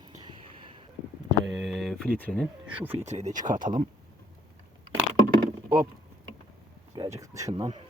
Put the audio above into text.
Filtrenin şu filtreyi de çıkartalım. Hop. Birazcık dışından.